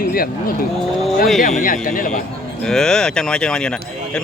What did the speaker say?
เลี้ยงมัน โอ้ย เลี้ยงมันญาติกันนี่แหละวะ เออ จักหน่อย จักหน่อยนี่นะ จัก